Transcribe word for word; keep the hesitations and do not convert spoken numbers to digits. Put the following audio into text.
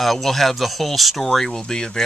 Uh, we'll have the whole story will be available.